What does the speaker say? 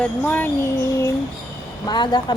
Good morning! Maaga kami.